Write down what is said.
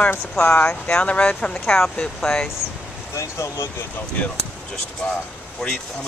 Farm Supply, down the road from the cow poop place. If things don't look good, don't get them. Just to buy. What do you? How